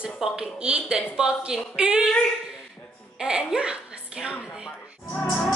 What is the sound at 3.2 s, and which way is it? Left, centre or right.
A woman's voice, centre.